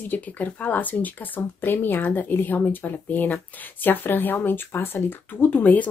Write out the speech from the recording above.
Vídeo aqui eu quero falar se uma indicação premiada, ele realmente vale a pena, se a Fran realmente passa ali tudo mesmo.